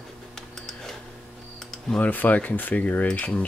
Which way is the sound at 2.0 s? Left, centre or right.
Left.